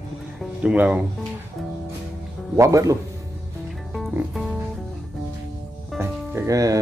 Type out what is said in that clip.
Chung là quá bết luôn. Đây, cái.